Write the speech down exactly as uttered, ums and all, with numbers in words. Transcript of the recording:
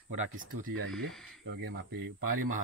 ගොඩක් ස්තුතියි අයියේ. ඒ වගේම අපේ උපාලි මහත්මයා.